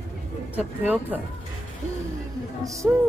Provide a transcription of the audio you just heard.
Tapioca. So.